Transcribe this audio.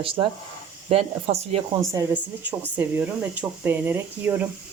Arkadaşlar, ben fasulye konservesini çok seviyorum ve çok beğenerek yiyorum.